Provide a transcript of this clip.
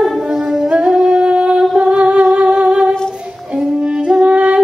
Lullaby, and I.